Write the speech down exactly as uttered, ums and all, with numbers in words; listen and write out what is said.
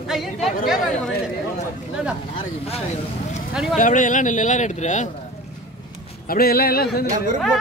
அப்படியே எல்லாம் நில்லு, எல்லாரும் எடுத்துரு. அப்படியே எல்லாம் எல்லாம் சேர்ந்து.